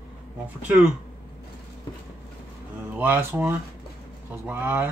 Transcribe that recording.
1 for 2. And then the last one. Close my eyes.